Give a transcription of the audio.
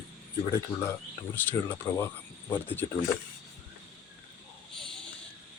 ഇവിടേക്കുള്ള ടൂറിസ്റ്റുകളുടെ പ്രവാഹം വർദ്ധിച്ചിട്ടുണ്ട്.